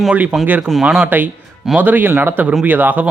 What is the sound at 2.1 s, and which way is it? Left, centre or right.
Speech, right.